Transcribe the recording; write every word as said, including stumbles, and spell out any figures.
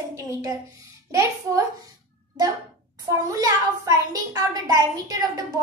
centimeter. Therefore, the formula of finding out the diameter of the ball.